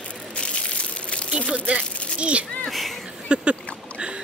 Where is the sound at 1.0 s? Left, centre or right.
Left.